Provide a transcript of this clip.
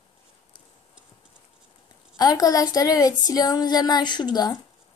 Arkadaşlar, evet, silahımız hemen şurada.